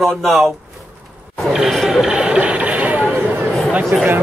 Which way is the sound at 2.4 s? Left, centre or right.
Right.